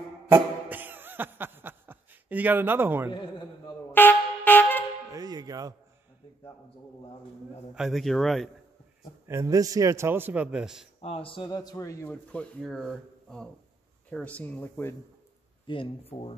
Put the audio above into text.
And you got another horn. Yeah, and then another one. There you go. I think that one's a little louder than the other. I think you're right. And this here, tell us about this. So that's where you would put your kerosene liquid in for.